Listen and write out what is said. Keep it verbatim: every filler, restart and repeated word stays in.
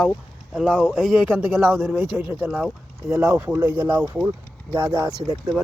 লাউ, এই যে এখান থেকে লাউ ধরবে, এই যে এটা হচ্ছে লাউ, এই যে লাউ ফুল, এই যে লাউ ফুল যা যা আছে দেখতে পাচ্ছেন।